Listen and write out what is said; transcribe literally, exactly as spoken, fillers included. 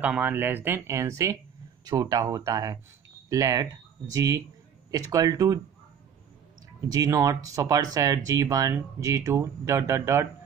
का मान less than N से छोटा होता है। Let G equal to G naught superset G one G two dot dot dot.